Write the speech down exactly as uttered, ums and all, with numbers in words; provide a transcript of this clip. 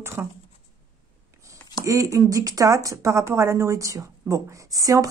Et une dictate par rapport à la nourriture. Bon, c'est en